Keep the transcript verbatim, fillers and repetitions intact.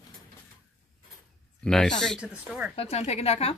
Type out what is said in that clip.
Nice. Straight to the store. Hooked on Picking dot com.